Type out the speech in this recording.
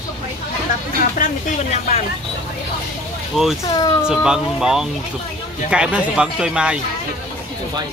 15នាទីមិនញ៉ាំបាន អូយសវឹងហ្មងកែបហ្នឹងសវឹងជួយម៉ាយ។